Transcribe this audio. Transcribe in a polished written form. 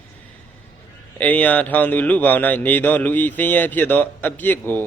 အိမ်ရာထောင်သူ လူ့ဘောင်၌နေသောလူ၏ ဆင်းရဲဖြစ်သောအပြစ်ကို